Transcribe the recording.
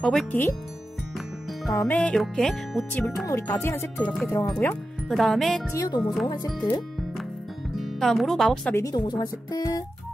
버블티, 그 다음에 이렇게 모찌 물총놀이까지 한 세트 이렇게 들어가고요. 그 다음에 찌유 도무송 한 세트, 다음으로 마법사 매미 도무송 한 세트.